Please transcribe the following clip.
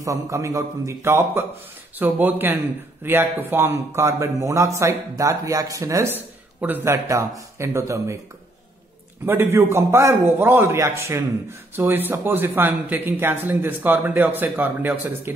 Coming out from the top. So both can react to form carbon monoxide. That reaction is, what is that? Endothermic. But if you compare overall reaction, so if suppose if I'm taking cancelling this carbon dioxide is